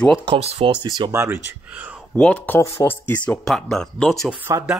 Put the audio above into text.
What comes first is your marriage. What comes first is your partner, not your father.